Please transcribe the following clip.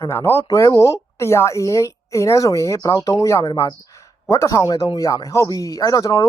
ခင်ဗျာနော်တွဲဖို့100 A နဲ့ဆိုရင်ဘယ်လောက်သုံးလို့ရမလဲဒီမှာဝက်1000ပဲသုံးလို့ရမယ်ဟုတ်ပြီ။အဲ့တော့ကျွန်တော်တို့